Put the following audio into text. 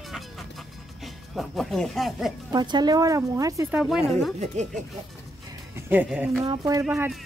Para echarle ojo a la mujer si está bueno, ¿no? No va a poder bajar.